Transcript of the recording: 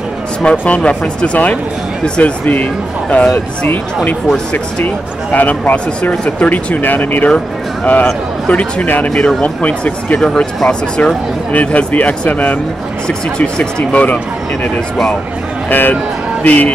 Smartphone reference design. This is the Z2460 Atom processor. It's a 32 nanometer 1.6 gigahertz processor, and it has the XMM 6260 modem in it as well. And the